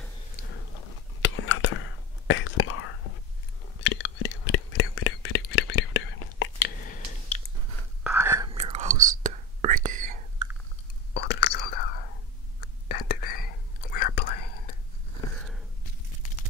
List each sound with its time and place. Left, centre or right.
1.2 s a sound: left
2.2 s whispering: left
8.0 s whispering: centre; by 10.1 s right
11.1 s whispering: left